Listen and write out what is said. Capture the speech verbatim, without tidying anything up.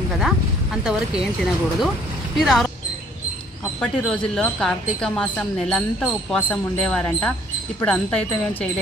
కదా, అంతవరకు ఏం తినకూడదు. మీరు అప్పటి రోజుల్లో కార్తీక మాసం నెలంతా ఉపవాసం ఉండేవారంట. ఇప్పుడు అంత అయితే మేము చేయలేము.